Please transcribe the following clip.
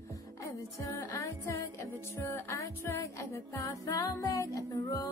Every turn I take, every trail I track, every path I make, every road.